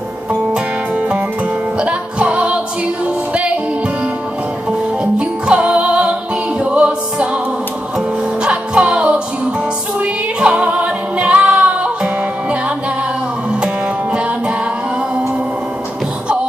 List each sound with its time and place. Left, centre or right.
0.9 s music: centre
5.0 s music: centre
8.5 s music: centre